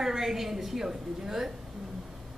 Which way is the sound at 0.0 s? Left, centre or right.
Centre.